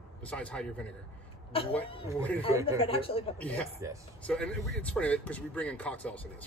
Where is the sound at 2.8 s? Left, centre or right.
Centre.